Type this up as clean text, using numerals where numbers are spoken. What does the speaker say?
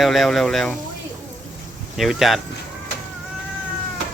เร็วเร็วเร็วเร็ว หิวจัด